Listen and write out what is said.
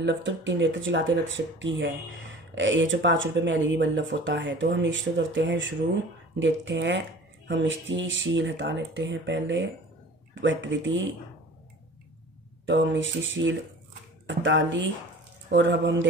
Bulb तो इतनी देर तक जलाते रख सकती है। ये जो 5 रुपये में LED bulb होता है। तो हम इसको करते हैं शुरू, देखते हैं। हम इसकी सील हटा लेते हैं पहले बैटरी की। तो हम इसकी सील हटा ली और अब हम।